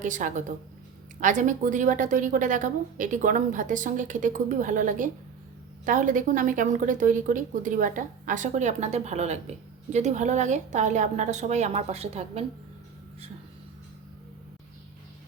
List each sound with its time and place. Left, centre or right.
0.0 s a woman's voice: right